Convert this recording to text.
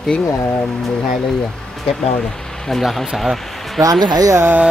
Kiến 12 ly kép đôi nè, nên ra không sợ đâu. Rồi anh có thể.